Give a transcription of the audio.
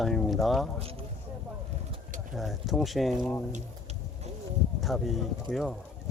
입니다. 통신탑이 있고요.